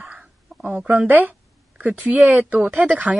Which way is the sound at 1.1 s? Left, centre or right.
Right.